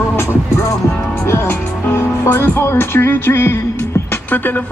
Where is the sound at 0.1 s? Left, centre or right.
Left.